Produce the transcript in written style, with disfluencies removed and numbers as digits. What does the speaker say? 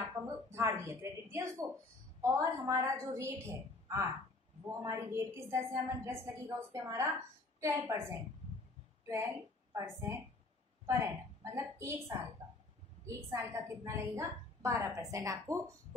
आपको हम उधार दिया, क्रेडिट दिया उसको। और हमारा जो रेट है आर, वो हमारी रेट किस दर से हमें इंटरेस्ट लगेगा उस पर हमारा 12% पर एनम, मतलब एक साल का कितना लगेगा, 12% आपको।